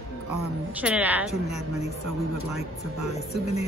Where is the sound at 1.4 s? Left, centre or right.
Left.